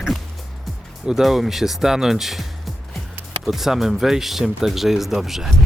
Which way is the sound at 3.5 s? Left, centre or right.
Centre.